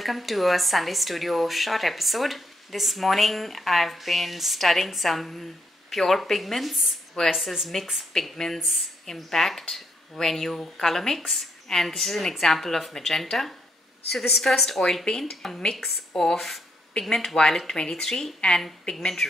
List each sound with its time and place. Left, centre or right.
0.0 s speech: centre
7.2 s speech: centre
8.5 s speech: centre
9.0 s speech: centre